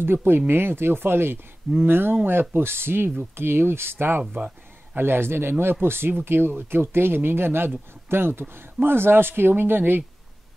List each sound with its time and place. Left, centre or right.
0.0 s speech: right